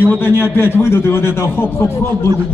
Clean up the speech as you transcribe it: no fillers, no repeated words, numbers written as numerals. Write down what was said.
И вот они опять выйдут, и вот это хоп-хоп-хоп будут.